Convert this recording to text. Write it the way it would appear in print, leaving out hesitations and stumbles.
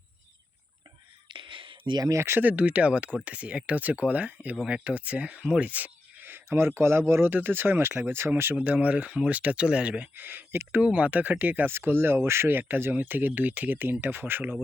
জি, আমি একসাথে দুইটা আবাদ করতেছি, একটা হচ্ছে কলা এবং একটা হচ্ছে মরিচ। আমার কলা বড় হতে তো 6 মাস লাগবে, 6 মাসের মধ্যে আমার মরিচটা চলে আসবে। একটু মাথা খাটিয়ে কাজ করলে অবশ্যই একটা জমি থেকে 2 থেকে 3টা ফসল।